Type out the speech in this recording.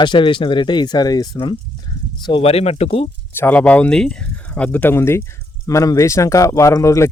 Last year వేసిన variety ఈసారి వేస్తున్నాం. సో వరి మట్టుకు చాలా బాగుంది, అద్భుతంగా ఉంది. మనం వేసినాక వారం రోజుల.